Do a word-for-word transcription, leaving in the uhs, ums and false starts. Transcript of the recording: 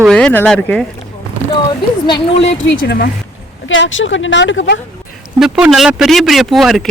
நல்லா இருக்கு. No, this is magnolia tree, Chinnamma. Okay, Akshal, கொஞ்சம் நாடுக்குப்பா. இந்த பூ நல்லா பெரிய பெரிய பூவா இருக்கு.